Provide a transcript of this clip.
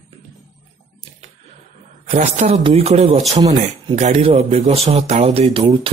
ରାସ୍ତାର ଦୁଇ କଡ଼େ ଗଛମାନେ ଗାଡ଼ିର ବେଗ ସହ ତାଳ ଦେଇ ଦୌଡ଼ୁଥିବା।